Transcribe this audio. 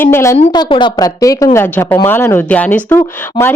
నెలంతా కూడా ప్రత్యేకంగా జపమాలను ధ్యానిస్తూ మరి.